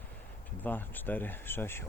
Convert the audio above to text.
Czyli 2, 4, 6,